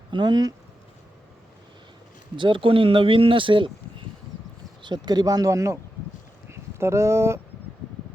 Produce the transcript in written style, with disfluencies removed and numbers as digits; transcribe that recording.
म्हणून जर कोणी नवीन नसेल शेतकरी बांधवांनो, तर.